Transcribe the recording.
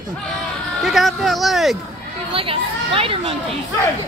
Kick out that leg! He's like a spider monkey.